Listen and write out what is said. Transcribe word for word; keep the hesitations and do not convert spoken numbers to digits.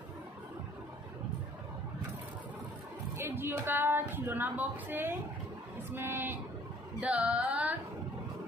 ये जियो का खिलौना बॉक्स है, इसमें डक।